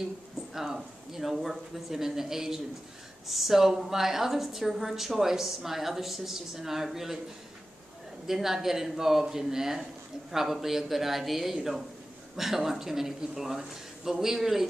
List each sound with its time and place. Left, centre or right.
0.5 s a woman's voice: centre
8.3 s a woman's voice: centre